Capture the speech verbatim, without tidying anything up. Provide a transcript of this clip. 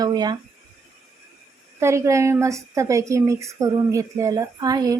घेऊया. तर इकडे मी मस्तपैकी मिक्स करून घेतलेलं आहे.